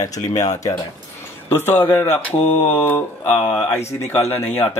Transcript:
Actually में आ क्या रहा है। दोस्तों अगर आपको आईसी निकालना नहीं आता।